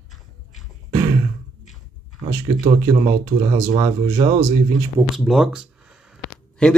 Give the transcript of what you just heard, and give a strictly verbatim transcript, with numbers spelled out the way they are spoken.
Acho que estou aqui numa altura razoável já, usei vinte e poucos blocos.